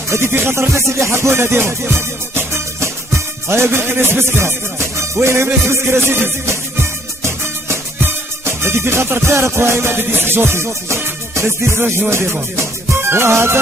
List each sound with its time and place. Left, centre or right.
0.3 s music: right
8.5 s music: right